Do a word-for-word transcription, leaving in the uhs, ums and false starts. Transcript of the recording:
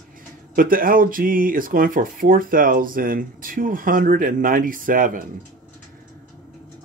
But the L G is going for four thousand two hundred ninety-seven.